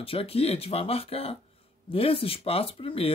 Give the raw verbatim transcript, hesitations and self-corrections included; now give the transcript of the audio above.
Aqui a gente vai marcar nesse espaço primeiro.